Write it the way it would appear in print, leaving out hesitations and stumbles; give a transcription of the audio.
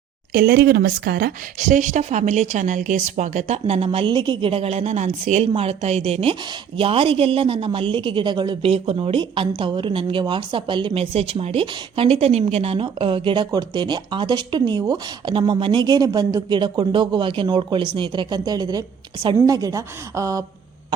ಎಲ್ಲರಿಗೂ ನಮಸ್ಕಾರ. ಶ್ರೇಷ್ಠ ಫ್ಯಾಮಿಲಿ ಚಾನಲ್ಗೆ ಸ್ವಾಗತ. ನನ್ನ ಮಲ್ಲಿಗೆ ಗಿಡಗಳನ್ನು ನಾನು ಸೇಲ್ ಮಾಡ್ತಾ ಇದ್ದೇನೆ. ಯಾರಿಗೆಲ್ಲ ನನ್ನ ಮಲ್ಲಿಗೆ ಗಿಡಗಳು ಬೇಕು ನೋಡಿ, ಅಂಥವರು ನನಗೆ ವಾಟ್ಸಪ್ಪಲ್ಲಿ ಮೆಸೇಜ್ ಮಾಡಿ. ಖಂಡಿತ ನಿಮಗೆ ನಾನು ಗಿಡ ಕೊಡ್ತೇನೆ. ಆದಷ್ಟು ನೀವು ನಮ್ಮ ಮನೆಗೇನೆ ಬಂದು ಗಿಡ ಕೊಂಡೋಗುವಾಗೆ ನೋಡ್ಕೊಳ್ಳಿ ಸ್ನೇಹಿತರೆ. ಯಾಕಂತ ಹೇಳಿದರೆ ಸಣ್ಣ ಗಿಡ.